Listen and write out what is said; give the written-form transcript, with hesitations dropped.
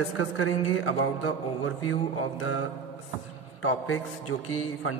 Discuss करेंगे about the overview of the topics जो कि।